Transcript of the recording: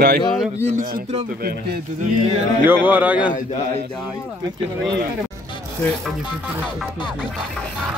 Dai. Io sono troppo contento. Io boh, raga. Dai, dai, dai. Sì, è difficile.